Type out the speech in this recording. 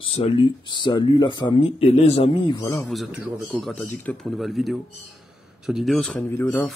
Salut, salut la famille et les amis. Voilà, vous êtes toujours avec Ograt Addict pour une nouvelle vidéo. Cette vidéo sera une vidéo d'un